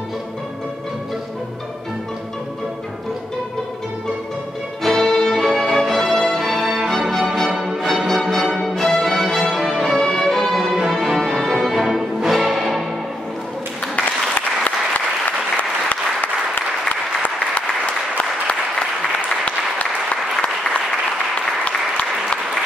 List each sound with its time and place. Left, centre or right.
4.8 s music: centre
5.3 s violin: centre
5.8 s music: centre
15.2 s applause: left
18.1 s applause: left
21.6 s applause: centre